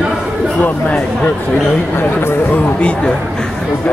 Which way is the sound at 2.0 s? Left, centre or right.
Left.